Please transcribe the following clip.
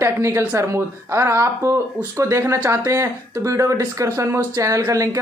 Technical सरमोद। अगर आप उसको देखना चाहते हैं तो वीडियो के डिस्क्रिप्शन में उस चैनल का लिंक है,